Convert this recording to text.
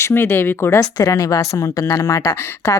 లక్ష్మీదేవి కూడా స్థిర నివాసం ఉంటుందన్నమాట.